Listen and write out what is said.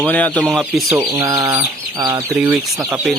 Muna ato mga piso nga 3 weeks na kapin.